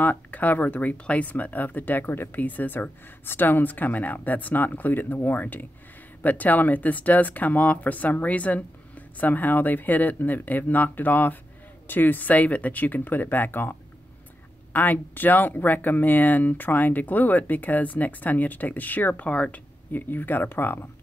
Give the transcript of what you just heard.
Cover the replacement of the decorative pieces or stones coming out. That's not included in the warranty. But tell them if this does come off for some reason, somehow they've hit it and they've knocked it off, to save it, that you can put it back on. I don't recommend trying to glue it because next time you have to take the sheer apart, you've got a problem.